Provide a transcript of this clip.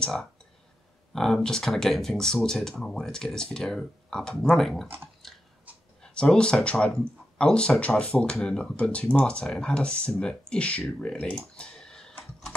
Just kind of getting things sorted, and I wanted to get this video up and running. So I also tried Falkon and Ubuntu Mate and had a similar issue really.